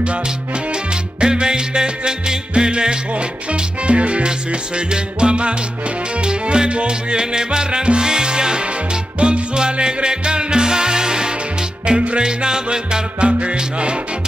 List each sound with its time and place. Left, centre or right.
1.2 s music: centre
3.8 s salsa music: right
6.2 s music: right